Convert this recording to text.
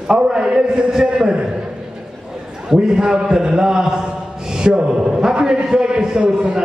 All right, ladies and gentlemen, we have the last show. Have you enjoyed the show tonight?